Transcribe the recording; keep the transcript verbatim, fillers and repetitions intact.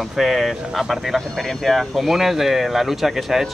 Entonces, a partir de las experiencias comunes, de la lucha que se ha hecho,